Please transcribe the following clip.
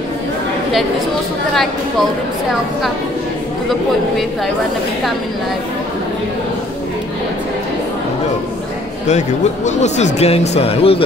That is also trying to build themselves up to the point where they want to become in life. There you go. Thank you. What's this gang sign? What is that?